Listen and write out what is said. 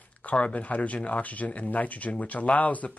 Carbon, hydrogen, oxygen, and nitrogen, which allows the